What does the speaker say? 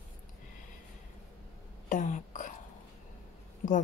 Так.